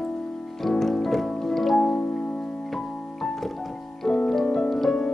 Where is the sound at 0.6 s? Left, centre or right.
Centre.